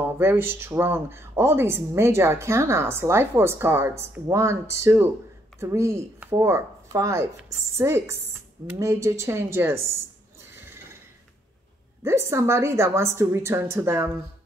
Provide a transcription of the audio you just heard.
Very strong. All these major arcanas, life force cards. 1, 2, 3, 4, 5, 6 major changes. There's somebody that wants to return to them.